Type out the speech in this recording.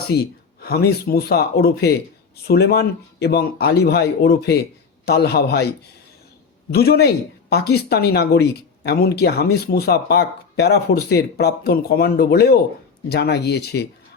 James মুসা ওরফে সুলেমান এবং আলী ভাই ওরফে তালহা ভাই। দুজনেই পাকিস্তানি নাগরিক। এমনকি হামিস মুসা পাক প্যারাফোর্সের প্রাক্তন কমান্ডো বলেও জানা গিয়েছে।